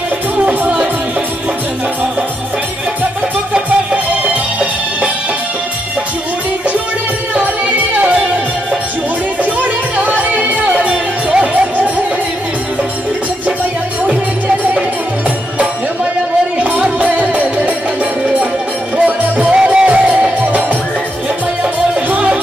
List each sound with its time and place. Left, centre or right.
0.4 s music: right
3.5 s music: right
9.4 s music: right
16.5 s music: right
18.9 s music: right
22.1 s music: right